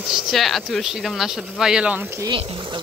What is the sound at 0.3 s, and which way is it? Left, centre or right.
Speech, centre.